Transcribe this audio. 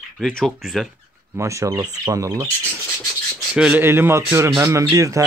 Ve çok güzel. Maşallah, subhanallah. Şöyle elimi atıyorum hemen bir tane.